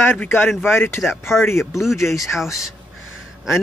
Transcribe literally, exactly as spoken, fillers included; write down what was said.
Glad we got invited to that party at Blue Jay's house. I